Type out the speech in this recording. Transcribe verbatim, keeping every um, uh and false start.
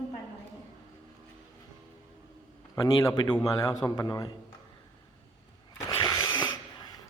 ปลาน้อย วันนี้เราไปดูมาแล้วส้มปะน้อย